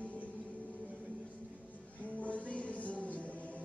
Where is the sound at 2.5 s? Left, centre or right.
Left.